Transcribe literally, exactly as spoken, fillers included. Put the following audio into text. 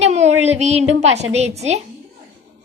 മുകളിൽ വീണ്ടും പശ തേച്ച്.